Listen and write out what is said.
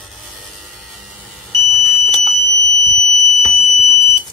(no speech)